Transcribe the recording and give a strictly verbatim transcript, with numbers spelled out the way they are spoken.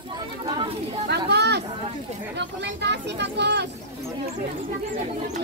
Bagus. Dokumentasi bagus.